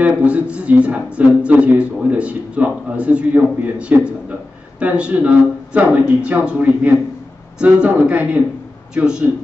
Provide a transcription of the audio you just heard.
在不是自己产生这些所谓的形状，而是去用别人现成的。但是呢，在我们影像处理里面，遮罩的概念就是。